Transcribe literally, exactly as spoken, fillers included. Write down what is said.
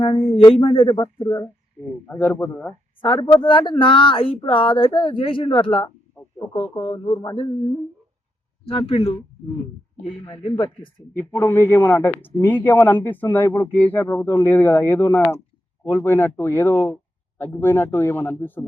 కానీ వెయ్యి మంది అయితే బతుకుతారు కదా. ఉమ్, అది సరిపోతుందా? సరిపోతుంది అంటే నా ఇప్పుడు అదైతే చేసిండు అట్లా. ఓకే. ఒక ఒక నూరు మందిని చంపిండు, ఉమ్. వెయ్యి మందిని బతికిస్తుంది. ఇప్పుడు మీకేమైనా అంటే మీకేమైనా అనిపిస్తుందా, ఇప్పుడు కేసీఆర్ ప్రభుత్వం లేదు కదా, ఏదో నా కోల్పోయినట్టు, ఏదో తగ్గిపోయినట్టు ఏమైనా అనిపిస్తుందా?